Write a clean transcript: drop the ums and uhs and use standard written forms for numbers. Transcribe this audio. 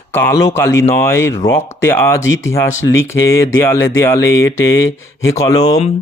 কালো কালি নয়, রক্তে আজ ইতিহাস লিখে দেয়ালে দেয়ালে এঁটে। হে কলম।